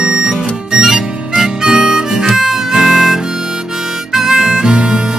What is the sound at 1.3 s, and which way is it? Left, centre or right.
Harmonica, centre.